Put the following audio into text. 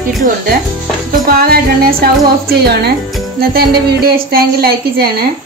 ഇട്ടുകൊണ്ട് ഇപ്പോൾ പാകമായിട്ടുണ്ട്. Stove off ചെയ്യുവാണ്. ഇന്നത്തെ എന്റെ വീഡിയോ ഇഷ്ടമെങ്കിൽ ലൈക്ക് ചെയ്യണേ.